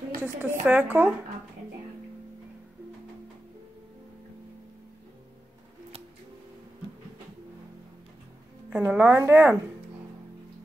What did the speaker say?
Just a circle. Up and down. And a line down.